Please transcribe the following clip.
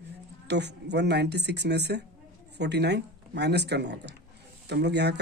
तो 196 में से 49 माइनस करना होगा। तो हम लोग यहाँ।